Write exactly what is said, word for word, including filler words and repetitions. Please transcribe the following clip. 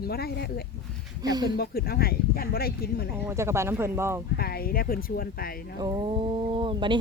บ่ได้ได้เอื้อยแต่เพิ่นบ่ขึ้นเอาให้ย่านบ่ได้กินมื้อนั้น โอ้เจะก็ไปน้ำเพิ่นบ่ ไปได้เพิ่นชวนไปเนาะ โอ้บัดนี้